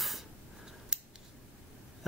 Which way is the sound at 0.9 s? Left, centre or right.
Centre.